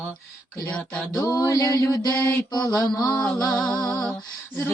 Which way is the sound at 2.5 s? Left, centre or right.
Left.